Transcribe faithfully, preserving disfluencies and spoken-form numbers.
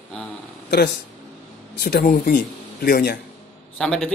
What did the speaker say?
Ah. Terus sudah menghubungi beliaunya? Sampai detik.